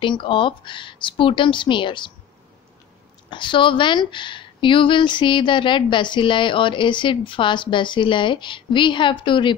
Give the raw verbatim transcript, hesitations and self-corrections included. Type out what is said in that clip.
Of sputum smears. So when you will see the red bacilli or acid fast bacilli, we have to